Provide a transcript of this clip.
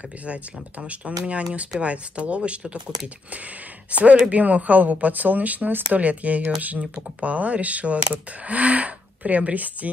Обязательно, потому что он у меня не успевает в столовой что-то купить. Свою любимую халву подсолнечную, 100 лет я ее уже не покупала, решила тут приобрести.